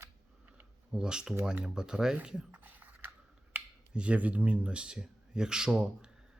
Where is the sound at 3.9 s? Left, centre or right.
Centre.